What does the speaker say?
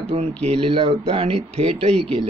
केलेला होता आणि थेटही केले.